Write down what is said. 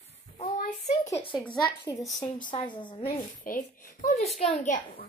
Oh, I think it's exactly the same size as a minifig. I'll just go and get one.